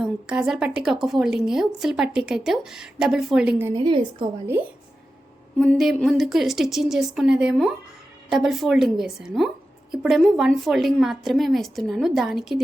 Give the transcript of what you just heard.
కాజాల పట్టీకి ఒక ఫోల్డింగే, ఉక్సుల పట్టీకి అయితే double folding అనేది వేసుకోవాలి. ముందుకు స్టిచ్చింగ్ చేసుకున్నదేమో డబుల్ ఫోల్డింగ్ వేసాను, ఇప్పుడేమో వన్ ఫోల్డింగ్ మాత్రమే వేస్తున్నాను. దానికి.